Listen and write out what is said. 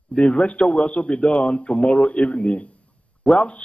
The investiture will also be done tomorrow evening. We have